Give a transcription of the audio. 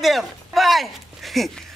Deb. Bye.